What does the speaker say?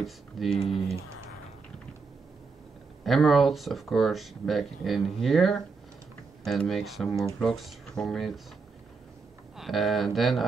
The emeralds, of course, back in here and make some more blocks from it. And then